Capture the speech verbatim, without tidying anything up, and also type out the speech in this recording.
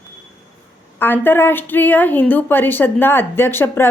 આંતરરાષ્ટ્રીય હિન્દુ પરિષદના અધ્યક્ષ.